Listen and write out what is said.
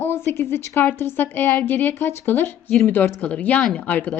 18'i çıkartırsak eğer geriye kaç kalır? 24 kalır. Yani arkadaşlar.